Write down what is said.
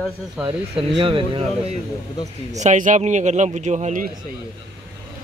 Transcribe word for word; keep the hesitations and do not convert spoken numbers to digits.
सारी सनियां वेलियां। साई साहब नी गल्लां बुझो खाली। सही है।